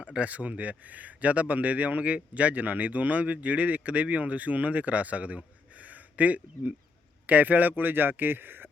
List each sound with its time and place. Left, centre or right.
0.0 s speech: right
5.7 s a sound: right
7.3 s a man's voice: right